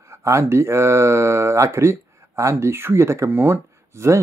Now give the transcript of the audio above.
عندي عكري، عندي شوية كمون.